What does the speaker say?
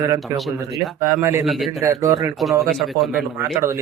ಅಂತ ಕೇಳ್ಬೋದು ಇದರಲ್ಲಿ. ಆಮೇಲೆ ಏನಂದ್ರೆ ಡೋರ್ ಹಿಡ್ಕೊಂಡು ಹೋಗಾಗ ಸ್ವಲ್ಪ ಒಂದು ಮಾತಾಡೋದು.